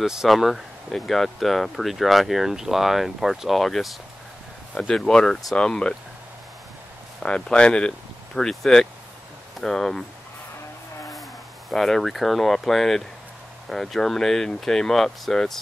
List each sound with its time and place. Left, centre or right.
0.0 s speech: centre
4.7 s speech: centre
7.2 s speech: centre
11.7 s speech: centre